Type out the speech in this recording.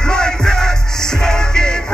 Like that, smoking.